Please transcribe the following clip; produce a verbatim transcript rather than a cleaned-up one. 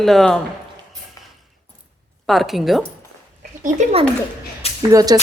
Parking. ఇది మంది. ఇది వచ్చేసి.